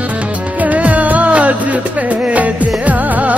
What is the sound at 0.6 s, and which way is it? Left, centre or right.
Music, right.